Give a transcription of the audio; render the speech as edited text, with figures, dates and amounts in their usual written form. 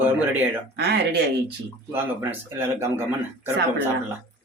குழம்பு ரெடி ஆகிடும். ரெடி ஆகிடுச்சு. வாங்க ஃப்ரெண்ட்ஸ், எல்லாரும் கம் கம்மன் கருவாடு குழம்பு சாப்பிடலாம்.